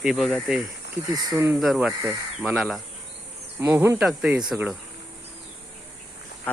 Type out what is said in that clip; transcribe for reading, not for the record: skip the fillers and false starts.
ते बघा, ते किती सुंदर वाटतं, मनाला मोहून टाकतं हे सगळं.